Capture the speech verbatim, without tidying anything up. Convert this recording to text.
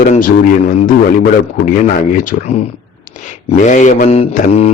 சூரியன் வந்து வழிபடக்கூடிய நாகேஸ்வரம். மேயவன் தன்.